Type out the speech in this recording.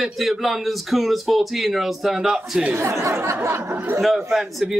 50 of London's coolest 14-year-olds turned up to. No offence if you